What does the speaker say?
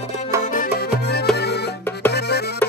(no speech)